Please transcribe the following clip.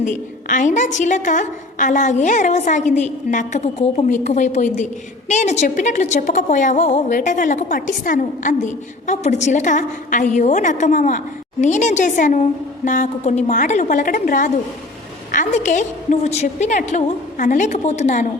అయినా చిలక అలాగే అరవసాగింది. నక్కకు కోపం ఎక్కువైపోయింది. నేను చెప్పినట్లు చెప్పకపోయావో వేటగాళ్లకు పట్టిస్తాను అంది. అప్పుడు చిలక, అయ్యో నక్కమామ, నేనేం చేశాను? నాకు కొన్ని మాటలు పలకడం రాదు, అందుకే నువ్వు చెప్పినట్లు అనలేకపోతున్నాను.